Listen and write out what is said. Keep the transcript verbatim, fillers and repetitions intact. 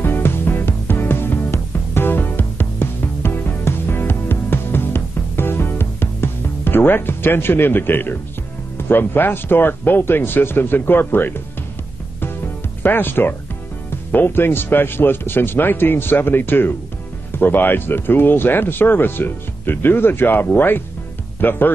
Direct Tension Indicators from Fastorq Bolting Systems Incorporated. Fastorq, bolting specialist since nineteen seventy-two, provides the tools and services to do the job right the first